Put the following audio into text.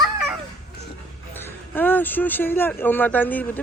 Ha, şu şeyler onlardan değil bu, değil.